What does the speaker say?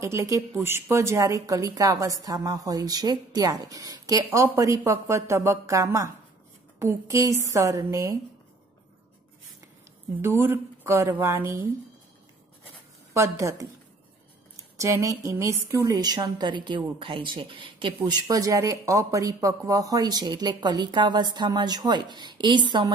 એટલે કે પુષ્પ જ્યારે કલિકા અવસ્થામાં હોય છે ત્યારે કે અપરિપક્વ તબક્કામાં પુંકેસરને દૂર કરવાની પદ્ધતિ, જેને ઇમેસ્ક્યુલેશન તરીકે ઓળખાય છે. કે પુષ્પ જ્યારે અપરિપક્વ હોય છે, એટલે કલિકાવસ્થામાં જ હોય, એ સમય.